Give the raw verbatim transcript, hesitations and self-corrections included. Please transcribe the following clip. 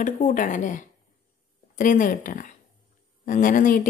അങ്ങോട്ട് കൂട്ടണം അല്ലേ, ഇത്രയും നീട്ടണം. അങ്ങനെ നീട്ടി.